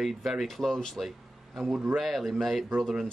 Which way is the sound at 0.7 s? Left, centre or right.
Centre.